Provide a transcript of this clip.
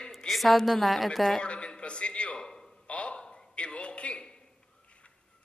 Садхана — это